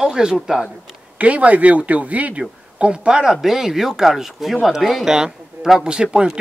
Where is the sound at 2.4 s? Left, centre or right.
Centre.